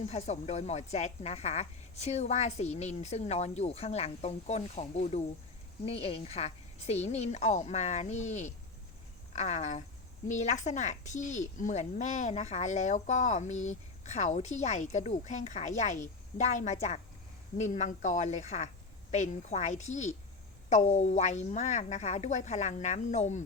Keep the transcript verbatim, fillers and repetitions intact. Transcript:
ผสมโดยหมอแจ็คนะคะ ชื่อว่าสีนินซึ่งนอนอยู่ข้างหลังตรงก้นของบูดูนี่เองค่ะ สีนินออกมานี่ มีลักษณะที่เหมือนแม่นะคะ แล้วก็มีเขาที่ใหญ่กระดูกแข้งขาใหญ่ได้มาจาก นินมังกรเลยค่ะ เป็นควายที่ โตไวมากนะคะ ด้วยพลังน้ำนม